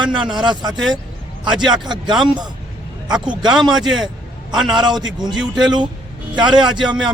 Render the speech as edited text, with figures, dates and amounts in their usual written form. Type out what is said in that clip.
ના નારા સાથે આજે આખા ગામમાં, આખું ગામ આજે આ નારાઓથી ગુંજી ઉઠેલું. ત્યારે આજે અમે